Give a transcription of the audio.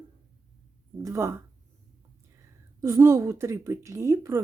2. Знову 3 петлі.